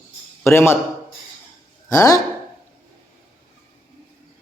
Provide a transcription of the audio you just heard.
प्रेमात. हां.